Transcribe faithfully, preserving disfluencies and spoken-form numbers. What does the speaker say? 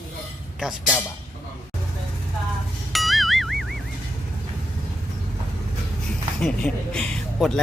เก้าสิบเก้า บาท อดแล้ว